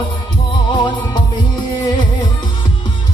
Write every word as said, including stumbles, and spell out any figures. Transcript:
คนบ่มี